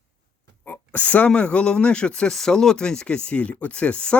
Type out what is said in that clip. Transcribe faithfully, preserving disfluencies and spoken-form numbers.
Саме головне, що це солотвинська сіль. Оце.